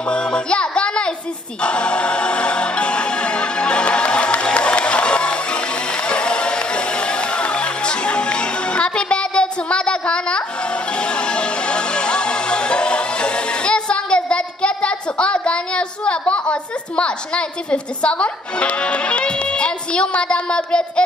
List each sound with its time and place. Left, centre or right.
0.3 s music: left